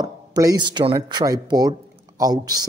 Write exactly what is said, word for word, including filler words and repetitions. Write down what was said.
Placed on a tripod outside.